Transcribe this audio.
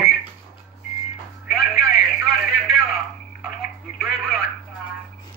Kakva je, sad debela. Dobro.